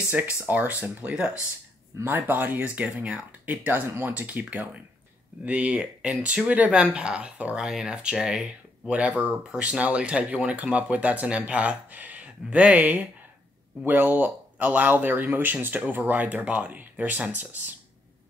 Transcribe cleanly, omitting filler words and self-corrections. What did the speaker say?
Six are simply this. My body is giving out. It doesn't want to keep going. The intuitive empath, or INFJ, whatever personality type you want to come up with, that's an empath. They will allow their emotions to override their body, their senses.